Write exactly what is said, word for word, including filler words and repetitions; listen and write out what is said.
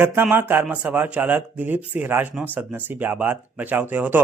ઘટનામાં કારમાં સવાર ચાલક દિલીપસિંહ રાજનો સદનસીબે આબાદ બચાવ થયો હતો.